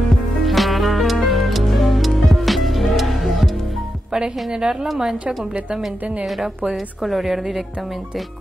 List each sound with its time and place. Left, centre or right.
0.4 s music: centre
4.1 s a woman's voice: right
7.0 s a woman's voice: centre